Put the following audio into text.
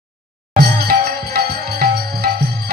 (no speech)